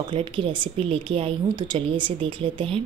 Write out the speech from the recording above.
Chocolate की recipe लेके आई हूँ, तो चलिए इसे देख लेते हैं।